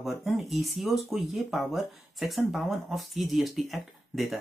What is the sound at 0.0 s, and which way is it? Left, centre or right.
A woman's voice, centre.